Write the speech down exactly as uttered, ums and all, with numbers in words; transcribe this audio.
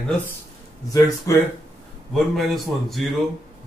Minus z square, one minus one zero.